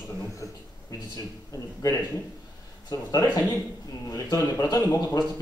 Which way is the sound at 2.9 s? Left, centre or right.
Left.